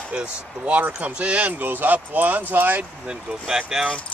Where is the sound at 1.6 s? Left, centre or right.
Right.